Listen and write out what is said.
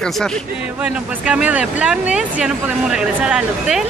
Descansar. Bueno, pues cambio de planes, ya no podemos regresar al hotel.